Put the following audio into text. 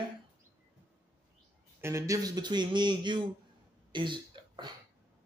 And the difference between me and you is